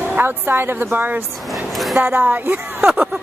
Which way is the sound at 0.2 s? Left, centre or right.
Right.